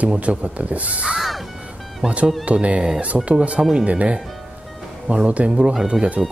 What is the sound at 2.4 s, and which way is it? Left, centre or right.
Speech, right.